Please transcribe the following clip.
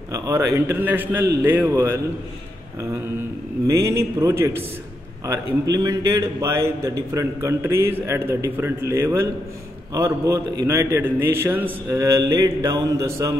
Or international level, many projects are implemented by the different countries at the different level, or both United Nations laid down the some.